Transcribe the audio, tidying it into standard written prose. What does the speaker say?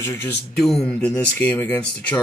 Are just doomed in this game against the Chargers.